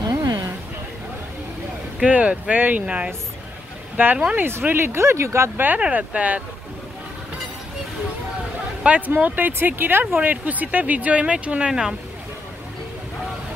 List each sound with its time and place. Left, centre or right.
0.1 s a sound: right
2.0 s speech: centre
4.5 s speech: right
5.8 s speech: centre
8.8 s speech: right